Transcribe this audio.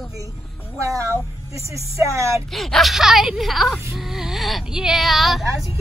Wow, this is sad. I know. Yeah. And as you